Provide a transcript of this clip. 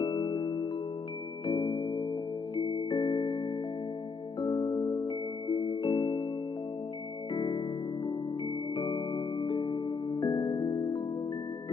(no speech)